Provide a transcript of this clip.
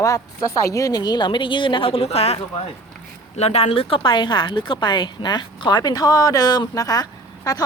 ว่าจะใส่ยื่นอย่างนี้เหรอไม่ได้ยื่นนะคะคุณลูกค้า เข้าไป เราดันลึกเข้าไปค่ะ ลึกเข้าไปนะ ขอให้เป็นท่อเดิมนะคะ ถ้าท่อ